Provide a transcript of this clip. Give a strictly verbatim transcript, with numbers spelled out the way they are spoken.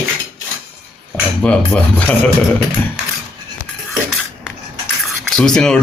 అబ్బా అబ్బా అబ్బా, చూసినోడు.